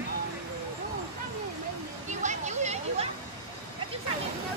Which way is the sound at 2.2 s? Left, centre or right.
Right.